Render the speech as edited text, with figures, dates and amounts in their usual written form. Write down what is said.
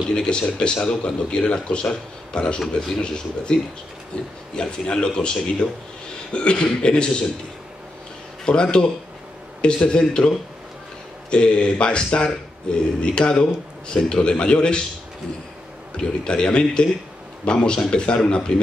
Tiene que ser pesado cuando quiere las cosas para sus vecinos y sus vecinas, ¿eh? Y al final lo he conseguido en ese sentido. Por lo tanto, este centro va a estar dedicado, centro de mayores, prioritariamente. Vamos a empezar una primera